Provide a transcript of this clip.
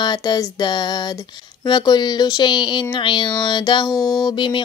تزداد، وكل شيء عنده.